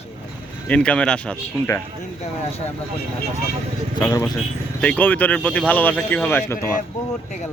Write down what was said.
ইনকামের আশা কোনটা? ইনকামের আশায় আমরা করি না, আমরা শখের। শখের বসে। তো এই কবিতরের প্রতি ভালোবাসা কিভাবে আসলো তোমার? বহুত টাকা।